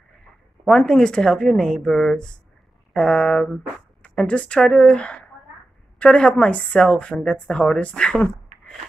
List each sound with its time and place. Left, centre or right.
0.7 s a woman's voice: centre